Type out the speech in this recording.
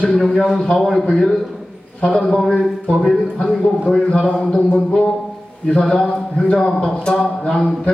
16년 4월 9일 사단법인 한국노인사랑운동본부 이사장 행정학 박사 양태.